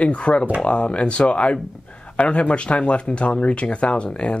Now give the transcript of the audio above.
Incredible. And so I don't have much time left until I'm reaching 1,000, and